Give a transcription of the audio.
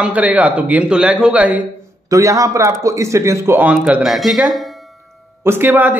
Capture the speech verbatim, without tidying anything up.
करेगा तो गेम तो लैग होगा ही। तो यहाँ पर आपको इस सेटिंग्स को ऑन कर देना है, ठीक है। उसके बाद।